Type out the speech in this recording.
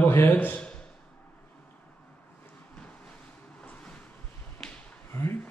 Heads. All right.